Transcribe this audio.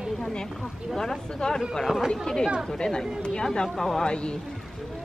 れだね、ガラスがあるからあまり綺麗に撮れない。やだ、かわいい。